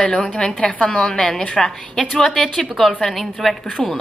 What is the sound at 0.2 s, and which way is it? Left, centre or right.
A woman's voice, centre.